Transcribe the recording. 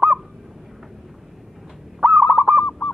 (no speech)